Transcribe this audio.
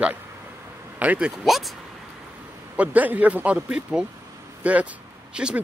Guy. And you think, what? But then you hear from other people that she's been